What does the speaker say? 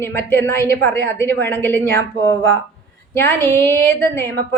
മറ്റെന്നാ അതിന് പറയാം, അതിന് വേണമെങ്കിലും ഞാൻ പോവാം. ഞാൻ ഏത് നിയമ.